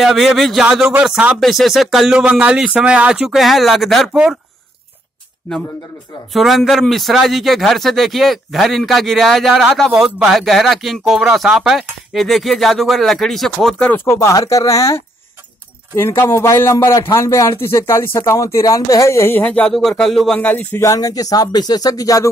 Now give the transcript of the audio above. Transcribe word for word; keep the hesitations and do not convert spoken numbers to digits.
अभी अभी जादूगर सांप विशेषज्ञ कल्लू बंगाली इस समय आ चुके हैं लगधरपुर सुरेंद्र मिश्रा जी के घर से। देखिए घर इनका गिराया जा रहा था, बहुत गहरा किंग कोबरा सांप है। ये देखिए जादूगर लकड़ी से खोद कर उसको बाहर कर रहे हैं। इनका मोबाइल नंबर अट्ठानवे अड़तीस इकतालीस सत्तावन तिरानवे है। यही है जादूगर कल्लू बंगाली, सुजानगंज के सांप विशेषज्ञ जादूगर।